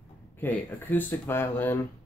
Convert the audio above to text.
Okay, acoustic violin.